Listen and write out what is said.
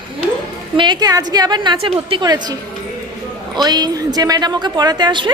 মেয়েকে আজকে আবার নাচে ভর্তি করেছি, ওই যে ম্যাডাম ওকে পড়াতে আসবে।